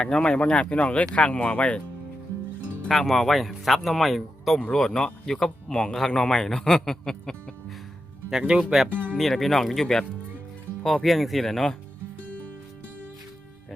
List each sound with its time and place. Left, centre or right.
0.0 s speech: centre
2.9 s speech: centre
4.6 s speech: centre
8.3 s speech: centre
9.1 s speech: centre